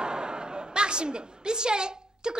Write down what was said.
Bak şimdi biz şöyle tıkır.